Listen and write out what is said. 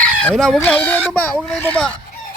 Ayun na, wag na ibaba, wag na ibaba.